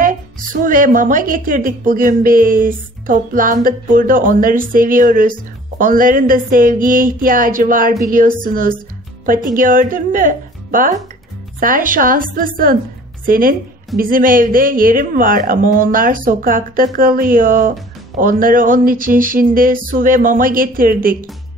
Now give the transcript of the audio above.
Su ve mama getirdik bugün biz. Toplandık burada, onları seviyoruz. Onların da sevgiye ihtiyacı var biliyorsunuz. Pati, gördün mü? Bak, sen şanslısın. Senin bizim evde yerin var ama onlar sokakta kalıyor. Onlara onun için şimdi su ve mama getirdik.